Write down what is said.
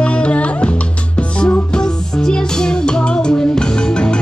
Superstition going.